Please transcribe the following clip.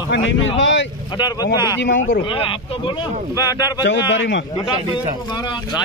નિમિષભાઈ, 18 50. બીજીમાં હું કરું? 14 બારીમાં.